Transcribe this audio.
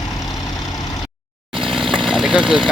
อันนี้ก็คือ